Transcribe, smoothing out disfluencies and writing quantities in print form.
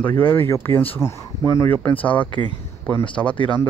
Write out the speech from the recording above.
Llueve yo pienso, bueno, yo pensaba que pues me estaba tirando.